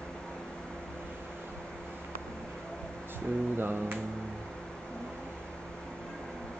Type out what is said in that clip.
치우다.